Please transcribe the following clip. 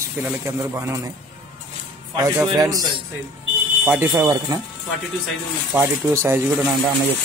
పిల్లలకి అందరూ బాగానే ఉన్నాయి. Okay friends, 45 వరకునా? 42 సైజు. 42 సైజు కూడా అన్న.